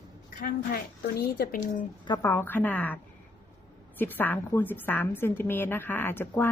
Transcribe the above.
ข้างภายตัวนี้จะเป็นกระเป๋าขนาด 13คูณ13เซนติเมตรนะคะ อาจจะกว้าง